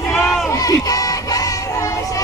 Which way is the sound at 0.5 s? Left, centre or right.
Left.